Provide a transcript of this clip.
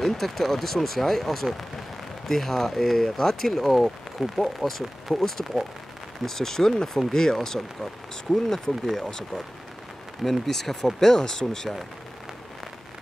Indtægter, og det synes jeg også, det har ret til at kunne bo også på Østerbro. Institutionerne fungerer også godt. Skolerne fungerer også godt. Men vi skal forbedre, synes jeg.